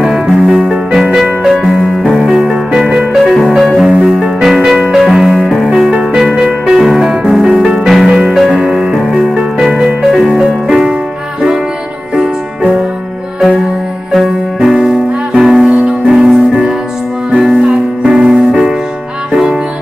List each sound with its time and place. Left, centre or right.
0.0 s music: centre
3.2 s music: centre
3.8 s music: centre
9.6 s music: centre
14.1 s music: centre